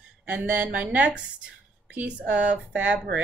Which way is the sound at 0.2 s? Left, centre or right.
Right.